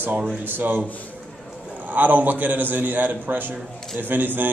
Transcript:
Already. So I don't look at it as any added pressure. If anything,